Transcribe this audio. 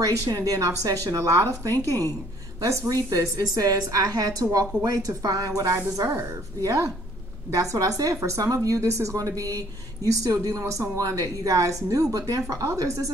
And then obsession, a lot of thinking. Let's read this. It says, I had to walk away to find what I deserve. Yeah, that's what I said. For some of you, this is going to be you still dealing with someone that you guys knew. But then for others, this